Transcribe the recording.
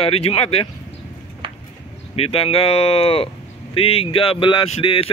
Hari Jumat ya. Di tanggal 13 Desember.